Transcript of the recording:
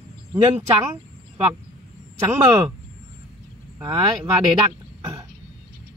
Nhân trắng hoặc trắng mờ. Đấy, và để đặc.